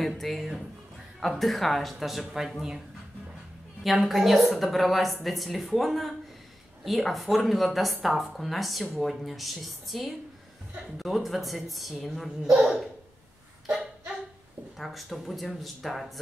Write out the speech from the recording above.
Ты отдыхаешь даже под них. Я наконец-то добралась до телефона и оформила доставку на сегодня с 6 до 20:00. Так что будем ждать.